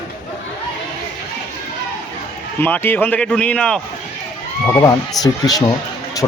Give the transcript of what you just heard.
মাটি এখান থেকে একটু নিয়ে নাও। ভগবান শ্রীকৃষ্ণ।